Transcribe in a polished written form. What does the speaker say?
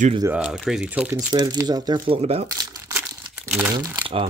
Due to the crazy token strategies out there floating about. Yeah.